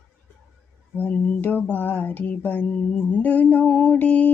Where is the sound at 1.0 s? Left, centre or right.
Left.